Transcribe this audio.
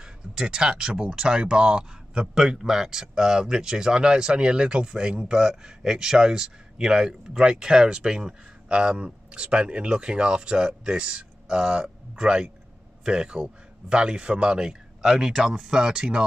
Detachable tow bar, the boot mat riches. I know it's only a little thing, but it shows, you know, great care has been spent in looking after this great vehicle. Value for money. Only done 39.